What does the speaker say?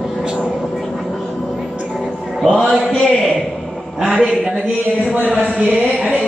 Okey. Adik, lagi yang semua depan sikit. Adik.